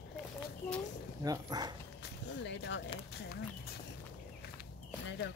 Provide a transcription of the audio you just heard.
The airplane? Yeah. Little airplane. Little.